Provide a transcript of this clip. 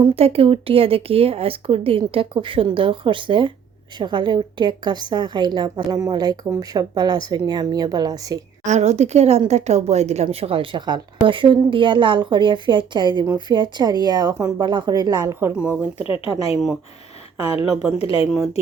ঘুম থাকি উঠিয়া দেখি আজকুর দিনটা খুব সুন্দর করছে। সকালে উঠিয়া এক কাপ চা খাইলাম। আসসালামু আলাইকুম, সব ভালা আছইন নি? আমিও ভালা আছি। আর ওদিকে রান্দাটাও বয়াই দিলাম সকাল সকাল। রসুন দিয়া লাল করিয়া পিয়াজ ছাড়ি দিমু, পিয়াজ ছাড়িয়া অখন ভালা করি লাল করমু, কিন্তু টানাইমু। আর লবণ দিলাইমু।